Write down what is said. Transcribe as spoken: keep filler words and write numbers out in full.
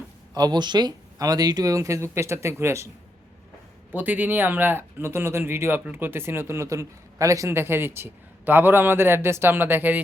অবশ্যই আমাদের ইউটিউব এবং ফেসবুক পেজটার থেকে ঘুরে আসুন। প্রতিদিনই আমরা নতুন নতুন ভিডিও আপলোড করতেছি, নতুন নতুন কালেকশন দেখাই দিচ্ছি। তো আবারও আমাদের অ্যাড্রেসটা আমরা দেখাই দিচ্ছি।